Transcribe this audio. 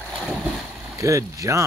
Good jump.